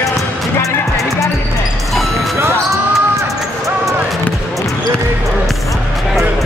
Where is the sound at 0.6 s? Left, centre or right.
Left.